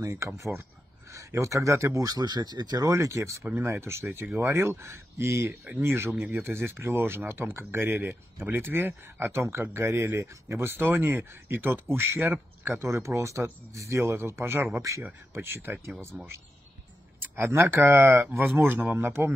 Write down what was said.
И комфортно. И вот когда ты будешь слышать эти ролики, вспоминай то, что я тебе говорил, и ниже у меня где-то здесь приложено о том, как горели в Литве, о том, как горели в Эстонии, и тот ущерб, который просто сделал этот пожар, вообще подсчитать невозможно. Однако, возможно, вам напомню,